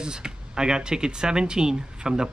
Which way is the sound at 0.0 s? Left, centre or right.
Right.